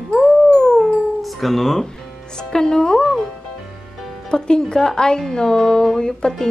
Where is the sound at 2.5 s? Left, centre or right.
Left.